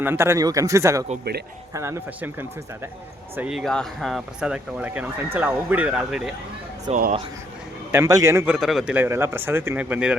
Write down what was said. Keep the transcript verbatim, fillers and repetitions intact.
ನಂತರ ನೀವು ಕನ್ಫ್ಯೂಸ್ ಆಗೋಕೆ ಹೋಗ್ಬೇಡಿ. ನಾನು first time confuse ಆದೆ. ಸೊ ಈಗ ಆ, ಪ್ರಸಾದಕ್ಕೆ ತೊಗೊಳಕ್ಕೆ ನಮ್ಮ ಫ್ರೆಂಡ್ಸ್ ಎಲ್ಲ ಹೋಗ್ಬಿಟ್ಟಿದ್ದಾರೆ ಆಲ್ರೆಡಿ. ಸೊ ಟೆಂಪಲ್ಗೆ ಏನಕ್ಕೆ ಬರ್ತಾರೋ ಗೊತ್ತಿಲ್ಲ, ಇವರೆಲ್ಲ ಪ್ರಸಾದ ತಿನ್ನಕ್ಕೆ ಬಂದಿದ್ದಾರೆ.